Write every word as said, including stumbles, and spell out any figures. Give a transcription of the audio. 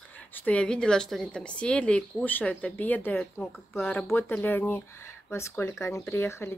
Что я видела, что они там сели и кушают, обедают. Ну, как бы работали они во сколько? Они приехали.